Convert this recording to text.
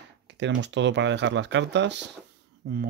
Aquí tenemos todo para dejar las cartas. Un